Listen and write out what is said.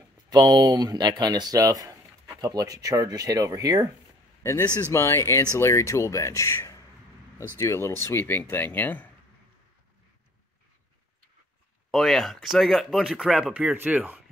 Foam, that kind of stuff. A couple extra chargers hit over here. And this is my ancillary tool bench. Let's do a little sweeping thing, yeah? Oh yeah, because I got a bunch of crap up here too.